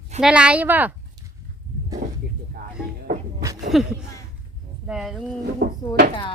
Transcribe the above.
ได้หลายอยู่บ่ แต่ลุงซูนกะ